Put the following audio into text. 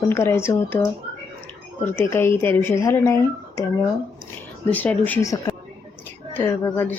पण करायचं होतं, तर ते काही त्या दिवशी झालं नाही. त्यामुळं दुसऱ्या दिवशी सकाळ, तर बघा.